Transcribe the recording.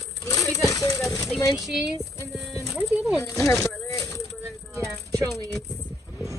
She got the munchies, and then where's the other one? And her brother, your brother got Yeah, trolleys.